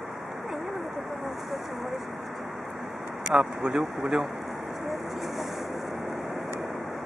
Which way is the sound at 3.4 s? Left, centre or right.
Right.